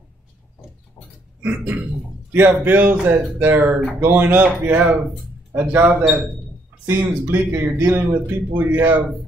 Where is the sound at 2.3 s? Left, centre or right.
Right.